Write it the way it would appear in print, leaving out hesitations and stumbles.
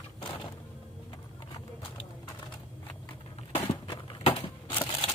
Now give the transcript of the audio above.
Index card.